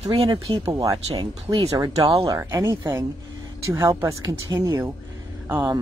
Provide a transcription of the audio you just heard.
300 people watching, please, or $1, anything to help us continue.